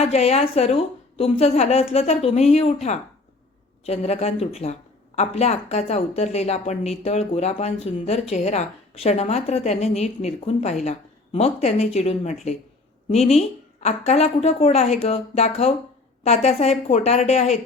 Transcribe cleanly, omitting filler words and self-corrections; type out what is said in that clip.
जया, सरू, तुमचं झालं असलं तर तुम्हीही उठा. चंद्रकांत उठला. आपल्या अक्काचा उतरलेला पण नितळ गोरापान सुंदर चेहरा क्षणमात्र त्याने नीट निरखून पाहिला. मग त्याने चिडून म्हटले, निनी, अक्काला कुठं कोड आहे ग? दाखव. तात्यासाहेब खोटारडे आहेत.